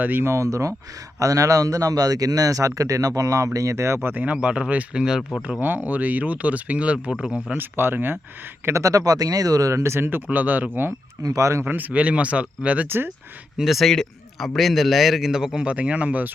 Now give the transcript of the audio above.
அதிகமாக வந்துடும். அதனால் வந்து நம்ம அதுக்கு என்ன ஷார்ட்கட் என்ன பண்ணலாம் அப்படிங்கிறதுக்காக பார்த்தீங்கன்னா பட்டர்ஃப்ளை ஸ்ப்ரிங்க்லர் போட்டிருக்கோம். ஒரு 21 ஸ்ப்ரிங்க்லர் போட்டிருக்கோம் ஃப்ரெண்ட்ஸ். பாருங்கள், கிட்டத்தட்ட பார்த்தீங்கன்னா இது ஒரு 2 சென்ட்டுக்குள்ளே தான் இருக்கும். பாருங்கள் ஃப்ரெண்ட்ஸ், வேலி மசால் விதைச்சி இந்த சைடு அப்படியே இந்த லேயருக்கு இந்த பக்கம் பார்த்தீங்கன்னா நம்ம.